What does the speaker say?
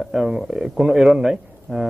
কোনো এরর নাই।